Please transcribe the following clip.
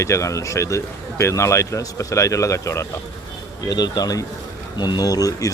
കാണുന്നത്. പക്ഷേ ഇത് പെരുന്നാളായിട്ടുള്ള സ്പെഷ്യലായിട്ടുള്ള കച്ചവടം കേട്ടോ. ഏതെടുത്താണ് 300.